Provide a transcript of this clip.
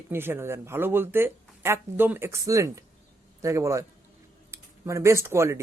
Technician হয়ে যান। ভালো বলতে একদম এক্সেলেন্ট যাকে বলা হয়, মানে বেস্ট কোয়ালিটি।